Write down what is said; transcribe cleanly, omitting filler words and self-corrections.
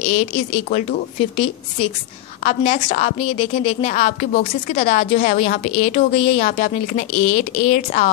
8 is equal to 56। अब next आपने ये देखना है आपके बॉक्सेस की तादाद जो है वो यहाँ पे 8 हो गई है। यहाँ पे आपने लिखना है 8 8s।